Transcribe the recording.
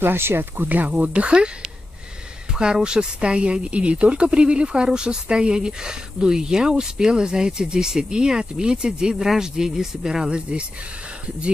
Площадку для отдыха в хорошем состоянии. И не только привели в хорошее состояние, но и я успела за эти 10 дней отметить день рождения. Собирала здесь.